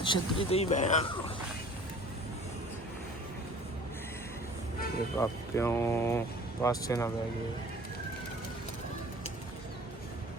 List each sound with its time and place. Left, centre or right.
0.0 s speech: centre
5.1 s speech: centre